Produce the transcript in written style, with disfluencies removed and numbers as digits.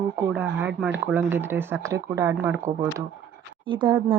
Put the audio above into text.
ಕೂಡ ಆ್ಯಡ್ ಮಾಡ್ಕೊಳ್ಳೋಂಗಿದ್ರೆ ಸಕ್ಕರೆ ಕೂಡ ಆ್ಯಡ್ ಮಾಡ್ಕೋಬೋದು. ಇದಾದ.